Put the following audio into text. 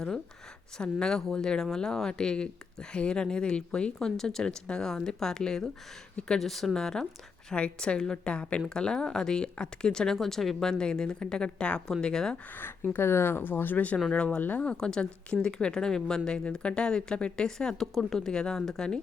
సన్నగా హోల్ చేయడం వల్ల వాటి హెయిర్ అనేది వెళ్ళిపోయి కొంచెం చిన్న చిన్నగా ఉంది, పర్లేదు. ఇక్కడ చూస్తున్నారా, రైట్ సైడ్లో ట్యాప్ వెనకాల అది అతికించడం కొంచెం ఇబ్బంది అయింది, ఎందుకంటే అక్కడ ట్యాప్ ఉంది కదా, ఇంకా వాష్ బేసిన్ ఉండడం వల్ల కొంచెం కిందికి పెట్టడం ఇబ్బంది అయింది, ఎందుకంటే అది ఇట్లా పెట్టేస్తే అతుక్కుంటుంది కదా, అందుకని.